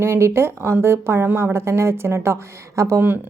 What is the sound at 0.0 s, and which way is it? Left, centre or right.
A woman's voice, right.